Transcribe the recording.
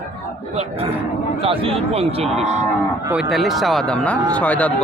চাষি 45। 45 চাওয়া দাম না? 6 দাঁত।